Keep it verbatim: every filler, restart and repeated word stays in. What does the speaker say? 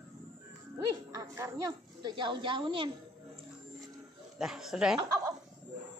Wih, akarnya udah jauh-jauh nih. Dah, sudah ya. Au, au, au.